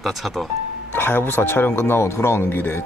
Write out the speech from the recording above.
차도. 하야부사 촬영 끝나고 돌아오는 길에.